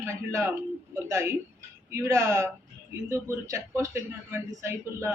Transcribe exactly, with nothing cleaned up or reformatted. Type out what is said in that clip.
మహిళ ముద్దాయి. ఈవిడ హిందూపూర్ చెక్ పోస్ట్ దగ్గర ఉన్నటువంటి సైఫుల్లా.